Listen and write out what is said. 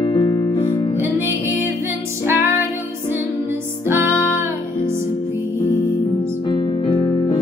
When the evening shadows and the stars appears.